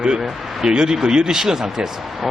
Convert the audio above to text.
예, 열이 식은 상태에서.